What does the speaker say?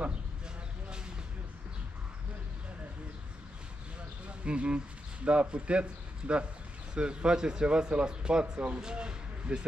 Da, puteți, da, să faceți ceva, să-l astupați, să-l.